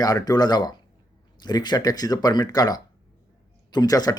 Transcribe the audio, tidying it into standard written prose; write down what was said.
RTOला जावा, रिक्षा टॅक्सीचं permit काढा. तुमच्यासाठी.